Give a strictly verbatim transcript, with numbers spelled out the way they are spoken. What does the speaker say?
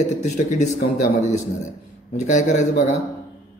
तेहतीस टक्के डिस्काउंट त्यामध्ये दिसणार आहे. म्हणजे काय करायचं बघा.